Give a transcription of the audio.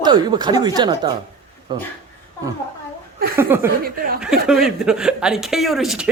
딱 이거 가리고 있잖아, 딱. 어. 너무 힘들어. 너무 힘들어. 아니, KO를 시켜.